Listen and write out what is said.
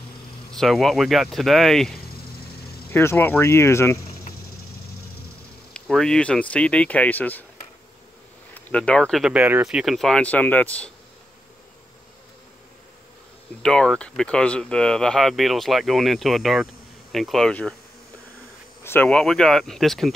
So what we got today, here's what we're using. We're using CD cases. The darker the better. If you can find some that's dark, because the hive beetles like going into a dark enclosure. So what we got, this